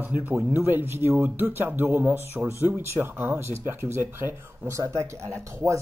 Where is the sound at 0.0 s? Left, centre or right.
Right.